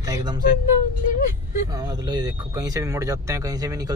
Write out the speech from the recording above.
एकदम से। हाँ, मतलब ये देखो कहीं से भी मुड़ जाते हैं, कहीं से भी निकल।